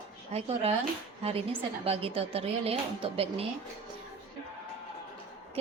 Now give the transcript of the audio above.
Hai korang, hari ni saya nak bagi tutorial ya untuk beg ni.